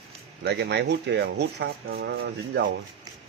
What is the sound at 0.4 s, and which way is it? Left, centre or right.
Speech, right.